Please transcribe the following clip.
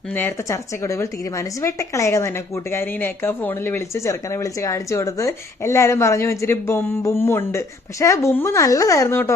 നേരത്തെ ചർച്ചയ്ക്കൊടുവിൽ തീരുമാനിച്ച് വെട്ടിക്കളയുക തന്നെ. കൂട്ടുകാരിനെയൊക്കെ ഫോണിൽ വിളിച്ച് ചെറുക്കനെ വിളിച്ച് കാണിച്ചു കൊടുത്ത് എല്ലാവരും പറഞ്ഞു വെച്ചിട്ട് ബുമ്മുണ്ട്. പക്ഷേ ആ ബുമ്മ് നല്ലതായിരുന്നു കേട്ടോ.